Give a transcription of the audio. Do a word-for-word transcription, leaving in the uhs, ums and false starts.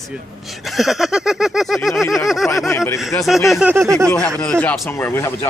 So you know he's not gonna probably win, but if he doesn't win, he will have another job somewhere. We'll have a job.